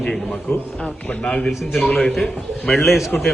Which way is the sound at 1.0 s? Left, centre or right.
Left.